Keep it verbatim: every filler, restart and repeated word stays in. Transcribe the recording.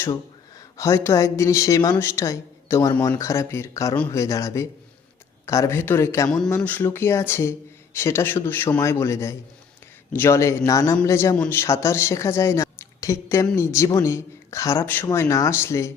হয়তো একদিন সেই মানুষটাই তোমার মন খারাপের কারণ হয়ে দাঁড়াবে। কার ভেতরে কেমন মানুষ লুকিয়ে আছে সেটা শুধু সময় বলে দেয়। জলে না নামলে যেমন সাঁতার শেখা যায় না, ঠিক তেমনি জীবনে খারাপ সময় না আসলে।